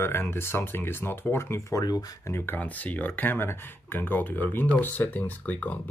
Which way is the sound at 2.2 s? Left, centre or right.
Left.